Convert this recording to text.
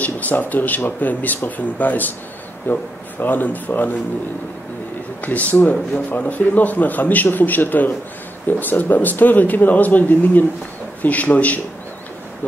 שבכתב, תורה שבעל פה, מספר פון בית, יא, פאראנען תליתאי, יא, פאראנען אפילו נאך מער, חמשה חומשי תורה, יא, ס'הייסט באמת תורה קומען ארויסברענגען דעם ענין פון שלושה.